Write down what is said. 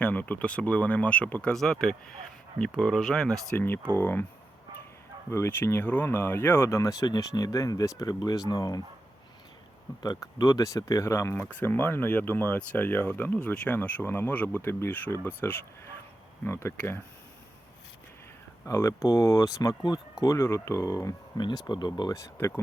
Тут особливо нема що показати ні по урожайності, ні по величині грона. Ягода на сьогоднішній день десь приблизно, ну, так, до 10 грам максимально. Я думаю, ця ягода, ну, звичайно, що вона може бути більшою, бо це ж, ну, таке. Але по смаку, кольору, то мені сподобалось.